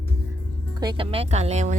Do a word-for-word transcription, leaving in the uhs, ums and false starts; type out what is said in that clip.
คุยกับแม่ก่อนเร็ว